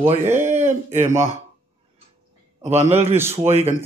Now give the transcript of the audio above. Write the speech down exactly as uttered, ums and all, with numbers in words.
Huai em em a Vanlalris huai kan.